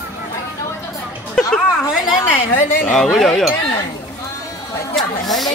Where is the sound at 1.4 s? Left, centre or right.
Centre.